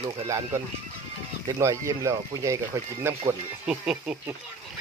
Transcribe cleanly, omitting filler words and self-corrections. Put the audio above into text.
ลูกให้หลานก่อน เด็กน้อยอิ่มแล้วผู้ใหญ่ก็ค่อยกินน้ำก้น